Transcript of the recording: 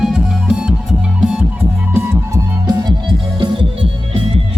(no speech)